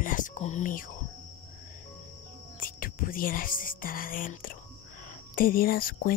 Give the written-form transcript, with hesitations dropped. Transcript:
Hablas conmigo. Si tú pudieras estar adentro, te dieras cuenta.